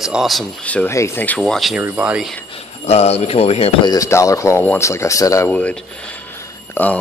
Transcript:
It's awesome. So hey, thanks for watching, everybody. Let me come over here and play this Dollar Claw once, like I said I would.